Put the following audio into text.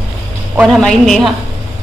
और हमारी नेहा।